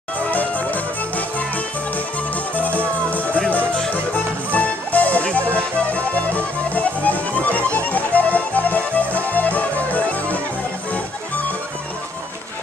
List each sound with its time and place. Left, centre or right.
0.3 s music: left
2.5 s music: left